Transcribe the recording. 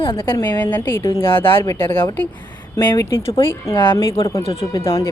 అందుకని మేము ఏంటంటే ఇటు ఇంకా దారి పెట్టారు కాబట్టి మేము ఇటు నుంచి పోయి ఇంకా మీకు కూడా కొంచెం చూపిద్దామని.